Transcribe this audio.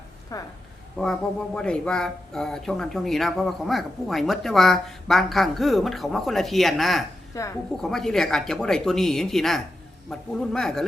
ค่ะ เพราะว่าบ่ได้ว่าช่วงนั้นช่วงนี้นะเพราะว่าเขามากับผู้ให้หมดแต่ว่าบางครั้งคือมันเข้ามาคนละเทียนนะ จ้ะ ผู้เขามาที่แรกอาจจะบ่ได้ตัวนี้จังซี่นะบัดผู้รุ่นมากก็